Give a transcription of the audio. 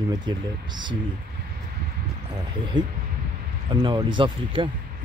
ديال السي حيحي انه les Africains.